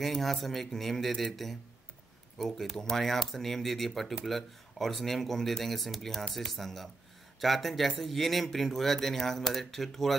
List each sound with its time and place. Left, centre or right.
0.2 s speech: centre